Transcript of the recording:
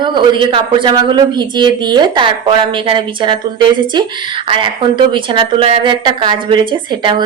ওইদিকে কাপড় জামাগুলো ভিজিয়ে দিয়ে তারপর আমি এখানে বিছানা তুলতে এসেছি। আর এখন তো বিছানা তোলার আগে একটা কাজ বেড়েছে, সেটা।